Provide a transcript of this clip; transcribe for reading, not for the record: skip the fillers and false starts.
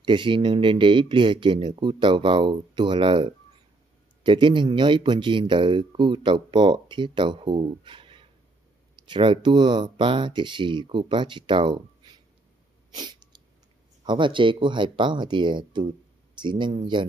Tiam sis nws nres nres ib pliag ces nws kuj tau vau tuag lawm. Cov tib neeg nyob ib puag ncig ntawd kuj tau pom thiab tau hu sawv daws tuaj pab tiam sis kuj pab tsis tau. Hauv vaj tsev kuj hais paub hais tias tus txiv neej yawg.